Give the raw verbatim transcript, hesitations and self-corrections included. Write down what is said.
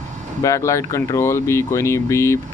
Backlight control भी कोई नहीं, बीप।